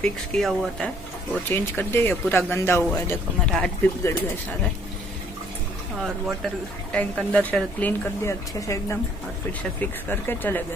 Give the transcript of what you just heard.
Fix किया हुआ था वो चेंज कर दिया, ये पूरा गंदा हुआ है, देखो मेरा हाथ भी बिगड़ गया सारा। और वाटर टैंक अंदर से क्लीन कर दिया अच्छे से एकदम, और फिर से फिक्स करके चले गए।